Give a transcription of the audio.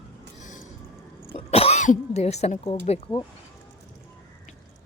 ದೇವಸ್ಥಾನಕ್ಕೆ ಹೋಗಬೇಕು.